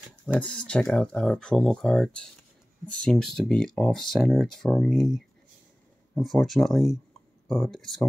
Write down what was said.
Let's check out our promo card. It seems to be off-centered for me, unfortunately, but it's going.